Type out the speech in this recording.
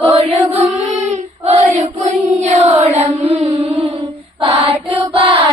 ഒഴുകും ഒരു കുഞ്ഞോളം പാട്ടുപാ.